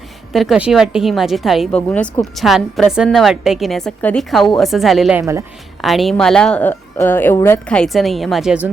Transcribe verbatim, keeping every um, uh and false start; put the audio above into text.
तर कशी वाटते ही माझी थाळी? बघूनच खूप छान प्रसन्न वाटतंय की नाही? असं कधी खाऊ असं झालेलं आहे मला. आणि मला अ, अ, एवढ्यात खायचं नाही आहे, माझी अजून.